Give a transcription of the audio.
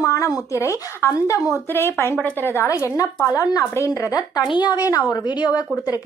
முத்திரை. அந்த முத்திரையை பயன்படுத்துறதால என்ன பலன் அப்படின்றத தனியாகவே நான் ஒரு வீடியோவை கொடுத்துருக்கேன்.